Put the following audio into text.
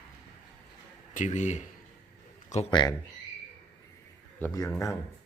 ทีวี ก็แขวน ระเบียงนั่ง